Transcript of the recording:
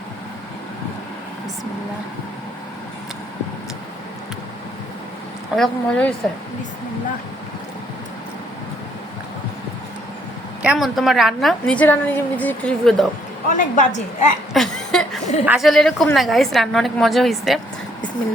বিসমিল্লাহ। অনেক মজা হয়েছে। বিসমিল্লাহ। কেমন তোমার রান্না? নিজের রান্না নিজে নিজে একটু রিভিউ দাও। অনেক বাজে। আসলে এরকম না গাইস, রান্না অনেক মজা হয়েছে। বিসমিল্লাহ।